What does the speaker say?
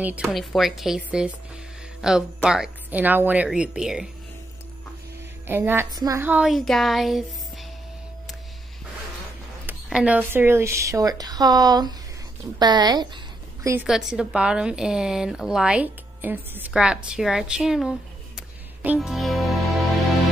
24 cases of Barq's, and I wanted root beer. And that's my haul, you guys. I know it's a really short haul, but please go to the bottom and like and subscribe to our channel. Thank you.